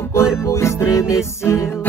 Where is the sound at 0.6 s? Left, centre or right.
Left.